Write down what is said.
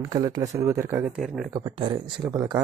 விண்கலத்தில் செல்வதற்காக தேர்ந்தெடுக்கப்பட்டார். சில பல.